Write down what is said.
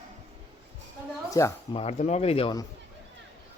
ચા, મારે તો નોકરી જવાનું.